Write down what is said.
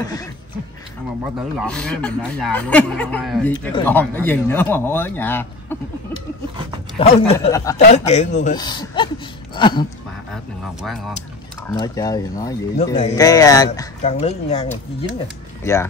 Mà bao tử lọt cái mình ở nhà luôn. Gì chứ còn cái gì nữa mà không ở nhà. Tới kiện luôn. Ba ớt này ngon quá ngon. Nói chơi thì nói vậy. Nước này cái căng lưới ngang dính rồi. Dạ.